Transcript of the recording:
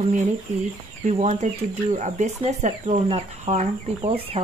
Community, we wanted to do a business that will not harm people's health.